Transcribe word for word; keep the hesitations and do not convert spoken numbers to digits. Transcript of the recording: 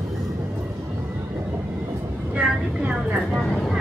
Ga tiếp theo là ga Thái.